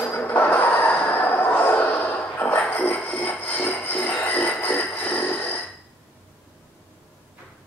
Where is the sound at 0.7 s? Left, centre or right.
Left.